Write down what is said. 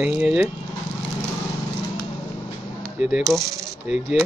नहीं है ये। ये देखो, एक ये।